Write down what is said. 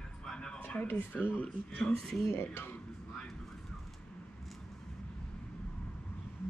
It's hard to see. You can't see it.